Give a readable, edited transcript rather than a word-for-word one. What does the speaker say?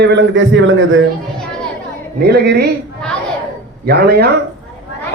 விலங்கு, தேசிய விலங்கு எது? நீலகிரி யானையா?